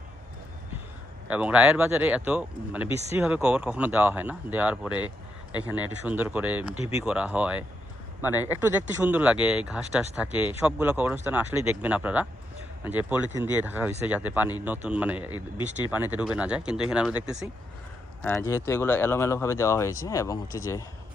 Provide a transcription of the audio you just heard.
এবং রায়ের বাজারে এত মানে বিশ্রীভাবে কবর কখনো দেওয়া হয় না। দেওয়ার পরে এখানে একটু সুন্দর করে ঢিপি করা হয়, মানে একটু দেখতে সুন্দর লাগে, ঘাস টাস থাকে। সবগুলো কবরস্থানে আসলেই দেখবেন আপনারা যে পলিথিন দিয়ে ঢাকা হয়েছে যাতে পানি নতুন মানে বৃষ্টির পানিতে ডুবে না যায়। কিন্তু এখানে আমরা দেখতেছি যেহেতু এগুলো এলোমেলোভাবে দেওয়া হয়েছে এবং হচ্ছে যে।